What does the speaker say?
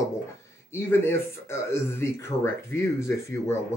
Even if the correct views, if you will,